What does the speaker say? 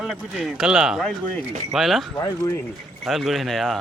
కల్లా వాయిలా? వాయిల్ గుడినాయా?